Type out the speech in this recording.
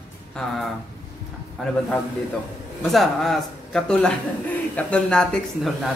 Ano bang tawag dito? Basta, Katulnatics, no.